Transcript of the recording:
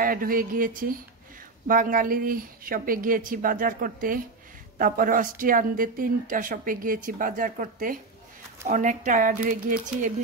Tired হয়ে গিয়েছি। বাঙালি শপে গিয়েছি বাজার করতে, তারপরে অস্ট্রিয়ানদের 3টা শপে গিয়েছি বাজার করতে। অনেক টায়ার্ড হয়ে গিয়েছি।